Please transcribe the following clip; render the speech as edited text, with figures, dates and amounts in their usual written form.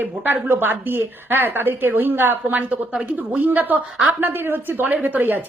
ভোটারগুলো বাদ দিয়ে হ্যাঁ তাদেরকে রোহিঙ্গা প্রমাণিত করতে হবে। কিন্তু রোহিঙ্গা তো আপনাদের হচ্ছে দলের ভেতরেই আছে।